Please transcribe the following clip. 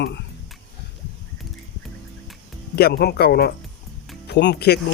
ย้ำความเก่าเนาะ ผมเช็ค